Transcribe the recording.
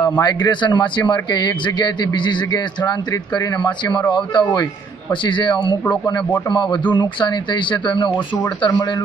Migration માછીમાર કે એક જગ્યાએથી બીજી જગ્યાએ સ્થળાંતરિત કરીને માછીમારો આવતા હોય, પછી જે અમુક લોકોને બોટમાં વધુ નુકસાની થઈ છે તો એમને ઓછું વળતર મળેલું.